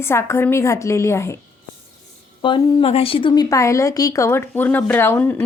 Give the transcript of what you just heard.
साखर मी घातलेली आहे. पण मघाशी तुम्ही पाहिलं की कवठ पूर्ण ब्राऊन.